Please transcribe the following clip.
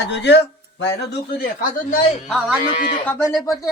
જોજો, ભાઈનું દુઃખ તો દેખાતું જ નહીં. હવાનું કીધું, ખબર નહીં પડતી.